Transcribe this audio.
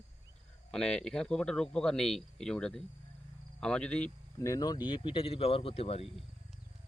মানে এখানে খুব একটা রোগ পোকা নেই এই জমিটাতে। আমরা যদি ন্যানো ডিএপিটা যদি ব্যবহার করতে পারি।